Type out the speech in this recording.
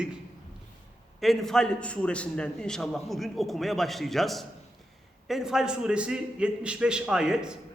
Enfal suresinden inşallah bugün okumaya başlayacağız. Enfal suresi 75 ayet.